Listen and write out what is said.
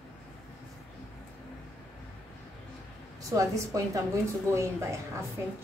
So at this point, I'm going to go in by half inch.